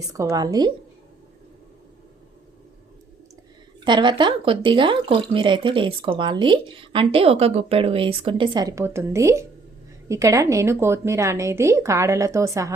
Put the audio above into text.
వేసుకోవాలి. తర్వాత కొద్దిగా కొత్తిమీర అయితే వేసుకోవాలి. అంటే ఒక గుప్పెడు వేసుకుంటే సరిపోతుంది. ఇక్కడ నేను కొత్తిమీర అనేది కాడలతో సహా.